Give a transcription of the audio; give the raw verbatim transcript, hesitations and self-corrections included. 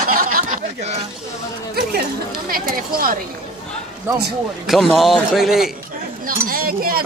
Perché? Perché? Non mettere fuori. Non fuori. Come on, quickly. No, è che.